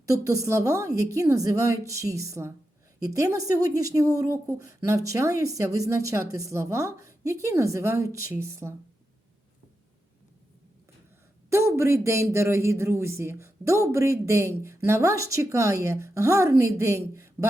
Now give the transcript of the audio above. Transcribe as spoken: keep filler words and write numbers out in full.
Тобто слова, які називають числа. І тема сьогоднішнього уроку – навчаюся визначати слова, які називають числа. Добрий день, дорогі друзі! Добрий день! На вас чекає гарний день!